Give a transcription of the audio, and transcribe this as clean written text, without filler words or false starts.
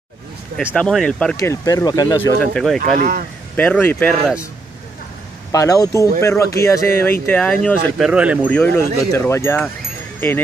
Estamos en el Parque del Perro, acá en la ciudad de Santiago de Cali. Perros y perras. Palao tuvo un perro aquí hace 20 años, el perro se le murió y lo enterró allá en